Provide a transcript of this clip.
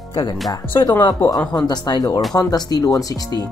Kaganda. So ito nga po ang Honda Stylo or Honda Stylo 160.